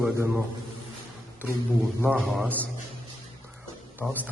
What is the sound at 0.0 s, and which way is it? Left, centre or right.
Speech, centre.